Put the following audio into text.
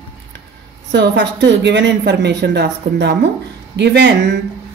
So first given information రాసుకుందాము. Given.